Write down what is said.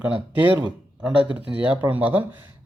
தேர்வு 2025 ஏப்ரல் மாதம்.